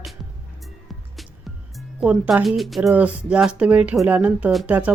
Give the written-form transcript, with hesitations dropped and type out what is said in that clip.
कोणताही रस जास्त वेळ ठेवल्यानंतर त्याचा